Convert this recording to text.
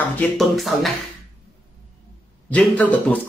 ម្ពុជាទន់ខ្សោយណាស់ យើងត្រូវទទួល។